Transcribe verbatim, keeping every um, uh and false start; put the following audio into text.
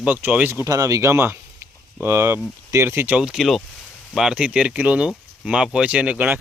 લગભગ ચોવીસ ગુઠાના વીઘામાં તેરથી ચૌદ કિલો, બારથી તેર કિલોનું માપ હોય છે અને ઘણા.